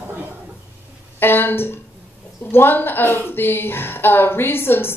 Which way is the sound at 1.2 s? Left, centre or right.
Left.